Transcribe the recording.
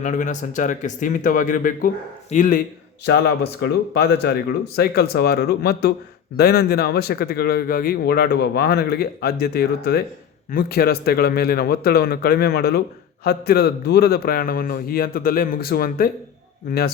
ನಡುವಿನ ಸಂಚಾರಕ್ಕೆ ಸೀಮಿತವಾಗಿರಬೇಕು. ಇಲ್ಲಿ ಶಾಲಾ ಬಸ್ಗಳು, ಪಾದಚಾರಿಗಳು, ಸೈಕಲ್ ಸವಾರರು ಮತ್ತು ದೈನಂದಿನ ಅವಶ್ಯಕತೆಗಳಿಗಾಗಿ ಓಡಾಡುವ ವಾಹನಗಳಿಗೆ ಆದ್ಯತೆ ಇರುತ್ತದೆ. ಮುಖ್ಯ ರಸ್ತೆಗಳ ಮೇಲಿನ ಒತ್ತಡವನ್ನು ಕಡಿಮೆ ಮಾಡಲು ಹತ್ತಿರದ ದೂರದ ಪ್ರಯಾಣವನ್ನು ಈ ಹಂತದಲ್ಲೇ ಮುಗಿಸುವಂತೆ ವಿನ್ಯಾಸ.